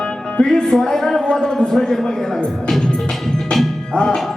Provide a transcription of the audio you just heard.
पिढी सोडायला ना बुवा, तुला दुसरा जन्म घ्यायला लागेल. हा.